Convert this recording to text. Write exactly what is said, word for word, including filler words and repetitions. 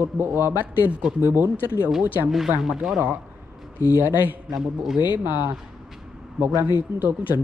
Một bộ bát tiên cột mười bốn, chất liệu gỗ tràm bung vàng, mặt gõ đỏ. Thì đây là một bộ ghế mà Mộc Lam Huy chúng tôi cũng chuẩn.